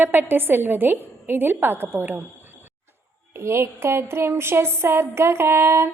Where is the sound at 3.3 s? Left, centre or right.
Right.